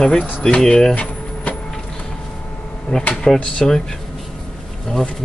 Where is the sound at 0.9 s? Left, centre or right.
Left.